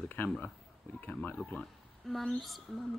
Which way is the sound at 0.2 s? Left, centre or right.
Left.